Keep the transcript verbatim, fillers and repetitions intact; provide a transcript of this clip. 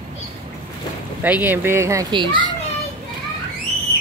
They getting big, huh, Keish?